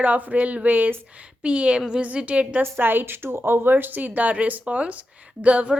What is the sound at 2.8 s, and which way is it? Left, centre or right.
Speech, right.